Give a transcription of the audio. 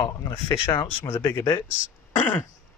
I'm going to fish out some of the bigger bits.